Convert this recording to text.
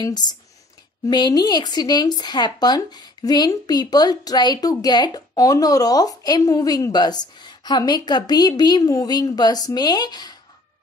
Many accidents happen when people try to get on or off a moving bus. हमें कभी भी moving बस में।